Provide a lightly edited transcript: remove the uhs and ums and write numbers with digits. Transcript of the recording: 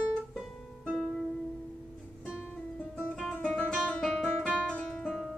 (no speech)